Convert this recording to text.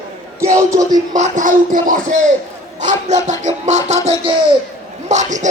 কেউ যদি মাথায় উঠে বসে, আমরা তাকে মাথা থেকে মাটিতে।